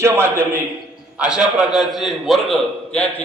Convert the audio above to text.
माध्यमिक अशा प्रकारचे वर्ग त्या.